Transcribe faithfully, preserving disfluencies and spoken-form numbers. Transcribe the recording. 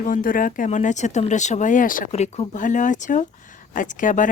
বন্ধুরা, কেমন আছো তোমরা সবাই? আশা করি খুব ভালো আছো। আজকে আবার।